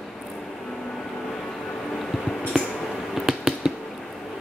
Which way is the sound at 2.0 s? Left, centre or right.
Centre.